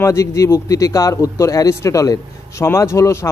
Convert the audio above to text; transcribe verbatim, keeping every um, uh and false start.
সামাজিক জীব উক্তিটি কার? উত্তর অ্যারিস্টটলের। সমাজ হলো।